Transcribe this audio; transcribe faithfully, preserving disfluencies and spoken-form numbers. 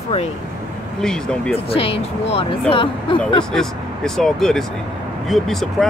Afraid. Please don't be afraid. To change waters. huh? No, no, it's it's it's all good. It's you'll be surprised.